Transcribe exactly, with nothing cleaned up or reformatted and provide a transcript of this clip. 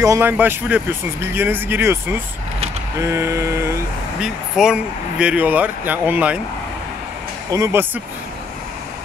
Online başvuru yapıyorsunuz, bilgilerinizi giriyorsunuz. Ee, bir form veriyorlar yani online. Onu basıp.